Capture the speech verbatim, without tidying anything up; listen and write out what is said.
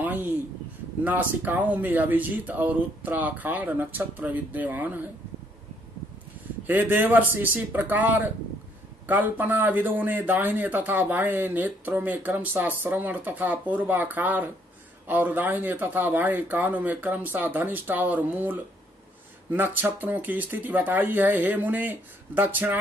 बाईं नासिकाओं में अभिजीत और उत्तराखाड़ नक्षत्र विद्यमान है। हे देवर्षि, इसी प्रकार कल्पना विदों ने दाहिने तथा बाएं नेत्रों में क्रमशः श्रवण तथा पूर्वाखाड़ और दाहिने तथा बाएं कानों में क्रमशः धनिष्ठा और मूल नक्षत्रों की स्थिति बताई है। हे मुने, दक्षिणा।